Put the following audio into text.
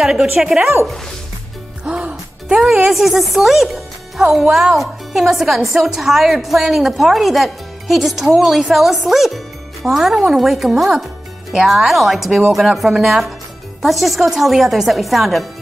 Gotta go check it out. There he is, he's asleep. Oh wow, he must have gotten so tired planning the party that he just totally fell asleep. Well, I don't want to wake him up. Yeah, I don't like to be woken up from a nap. Let's just go tell the others that we found him.